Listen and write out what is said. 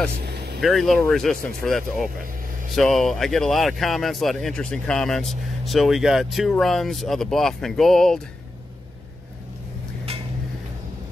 Very little resistance for that to open. So I get a lot of comments, a lot of interesting comments. So we got two runs of the Baughman Gold.